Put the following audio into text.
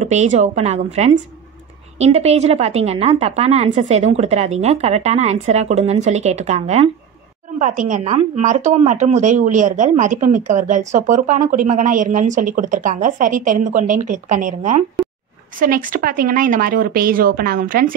ஒரு page open ஆகும் friends. இந்த பேஜில் பார்த்தீங்கன்னா தப்பான ஆன்சர்ஸ் எதுவும் கொடுத்துறாதீங்க, கரெக்டான ஆன்சராக கொடுங்கன்னு சொல்லி கேட்டிருக்காங்க. அப்புறம் பார்த்தீங்கன்னா மருத்துவம் மற்றும் உதவி ஊழியர்கள் மதிப்பு மிக்கவர்கள். ஸோ பொறுப்பான குடிமகனாக இருங்கன்னு சொல்லி கொடுத்துருக்காங்க. சரி தெரிந்து கொண்டேன்னு கிளிக் பண்ணிடுங்க. ஸோ நெக்ஸ்ட் பார்த்தீங்கன்னா இந்த மாதிரி ஒரு பேஜ் ஓப்பன் ஆகும் ஃப்ரெண்ட்ஸ்.